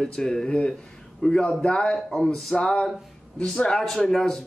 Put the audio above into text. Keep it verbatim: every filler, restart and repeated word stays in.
We got that on the side. This is actually a nice.